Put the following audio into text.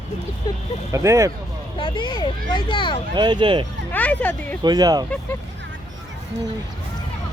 সাদেব। সাদিক, কই যাও? এই যে। এই সাদিক। কই যাও?